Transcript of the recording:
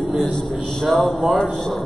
Miss Michelle Marshall.